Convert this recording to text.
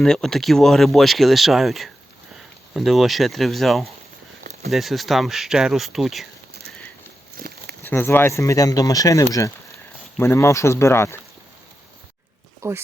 Вони отакі во грибочки лишають. Диво, ще три взяв. Десь ось там ще ростуть. Це називається, ми йдемо до машини вже, бо не мав що збирати. Ось.